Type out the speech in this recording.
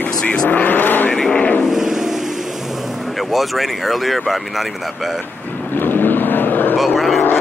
You can see it's not raining. It was raining earlier, but I mean, not even that bad. But we're having a good